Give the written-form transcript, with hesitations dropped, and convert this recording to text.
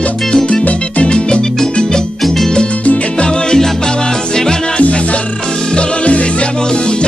El pavo y la pava se van a casar, todos le deseamos mucha.